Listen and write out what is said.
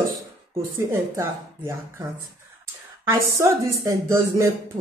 Go still enter the account. I saw this endorsement.